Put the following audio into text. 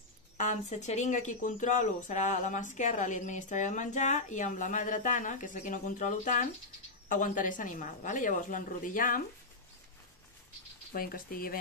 Amb la xeringa que controlo serà la mà esquerra, li administraré el menjar, i amb la mà dretana, que és la que no controlo tant, aguantaré l'animal. Vale? Llavors l'enrodillam, veiem que estigui ben.